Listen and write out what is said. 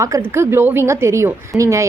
பார்க்குறதுக்கு க்ளோவிங்காக தெரியும். நீங்கள்.